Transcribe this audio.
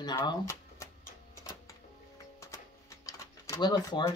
Know. Wheel of Fortune.